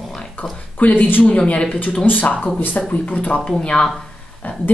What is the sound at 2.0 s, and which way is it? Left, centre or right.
Speech, left.